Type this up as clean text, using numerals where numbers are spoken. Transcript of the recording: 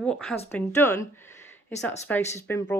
What has been done is that space has been brought